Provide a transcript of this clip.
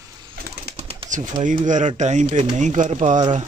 सफाई वगैरह टाइम पे नहीं कर पा रहा।